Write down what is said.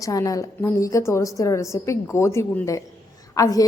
Channel. ನಾನು ಈಗ ತೋರಿಸ್ತಿರೋ recipe ಗೋಧಿ ಉಂಡೆ. ಅದು.